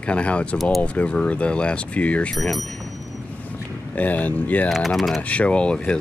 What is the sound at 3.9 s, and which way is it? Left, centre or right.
Speech, left.